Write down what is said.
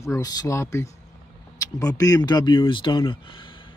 Real sloppy. But BMW has done a